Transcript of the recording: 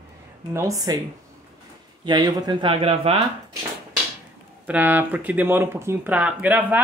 Não sei. E aí eu vou tentar gravar, porque demora um pouquinho pra gravar.